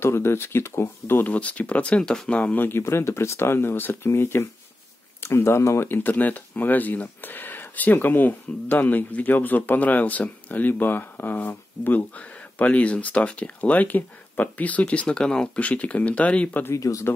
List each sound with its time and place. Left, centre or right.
0.0 s speech: left; by 16.6 s centre
16.6 s speech: left